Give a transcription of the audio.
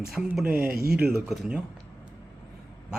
3분의 2를 넣었거든요.